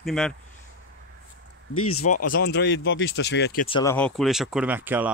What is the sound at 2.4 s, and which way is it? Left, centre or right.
Speech, left.